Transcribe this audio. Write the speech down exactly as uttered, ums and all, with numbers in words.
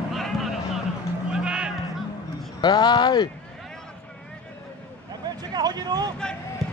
Hraj! Čeká hodinu!